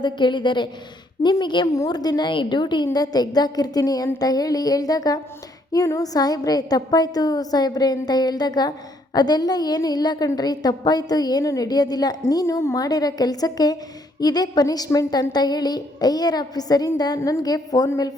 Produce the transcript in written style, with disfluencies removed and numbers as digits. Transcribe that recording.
ಕೇಳಿದ್ದಾರೆ, ನಿಮಗೆ 3 ದಿನ ಈ ಡ್ಯೂಟಿಯಿಂದ ತೆಗೆದಾಕಿರ್ತೀನಿ ಅಂತ ಹೇಳಿ ಹೇಳಿದಾಗ ಇವನು ಸಾಹೇಬ್ರೆ ತಪ್ಪಾಯಿತು ಸಾಹೇಬ್ರೆ ಅಂತ ಹೇಳಿದಾಗ, ಅದೆಲ್ಲ ಏನು ಇಲ್ಲ ಕಣ್ರಿ, ತಪ್ಪಾಯಿತು ಏನು ನಡೆಯೋದಿಲ್ಲ, ನೀನು ಮಾಡಿರೋ ಕೆಲಸಕ್ಕೆ ಇದೇ ಪನಿಷ್ಮೆಂಟ್ ಅಂತ ಹೇಳಿ ಹೈಯರ್ ಆಫೀಸರಿಂದ ನನಗೆ ಫೋನ್ ಮೇಲೆ.